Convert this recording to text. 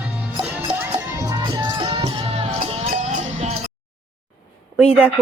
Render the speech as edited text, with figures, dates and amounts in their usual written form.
ওই দেখো।